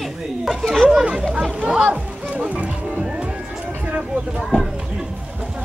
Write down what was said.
Работа.